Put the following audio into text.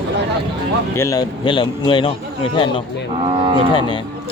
เห็นแล้วเมื่อยเนาะเมื่อยแท่นเนาะ เมื่อยแท่นแน่